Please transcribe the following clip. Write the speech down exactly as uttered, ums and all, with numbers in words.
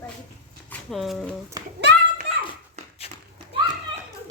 Ha.